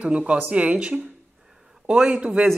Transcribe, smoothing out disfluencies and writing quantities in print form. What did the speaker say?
No quociente, 8 vezes